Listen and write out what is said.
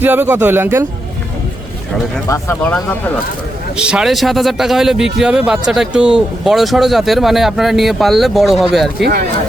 বিক্রি হবে কত হলো আঙ্কেল? 7,500 টাকা হলে বিক্রি হবে। বাচ্চাটা একটু বড় সড়ো জাতের, মানে আপনারা নিয়ে পারলে বড় হবে আর কি।